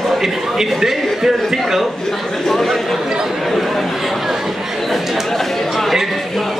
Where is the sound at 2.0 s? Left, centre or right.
Centre.